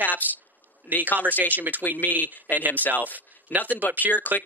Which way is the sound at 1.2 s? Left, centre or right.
Right.